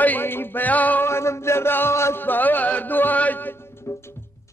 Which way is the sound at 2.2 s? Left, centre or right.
Left.